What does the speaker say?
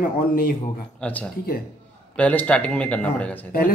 में ऑन नहीं होगा। अच्छा, ठीक है, पहले स्टार्टिंग में करना पड़ेगा शायद। पहले।